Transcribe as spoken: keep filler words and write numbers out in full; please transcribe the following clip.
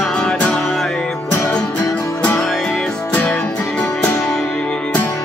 Not I, but through Christ in me.